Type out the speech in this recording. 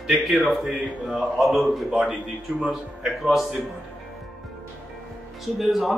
Take care of the all over the body, the tumors across the body. So there is